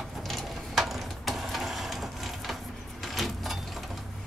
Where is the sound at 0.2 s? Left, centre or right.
Centre.